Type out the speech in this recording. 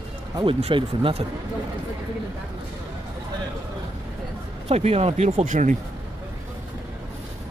I wouldn't trade it for nothing. It's like being on a beautiful journey.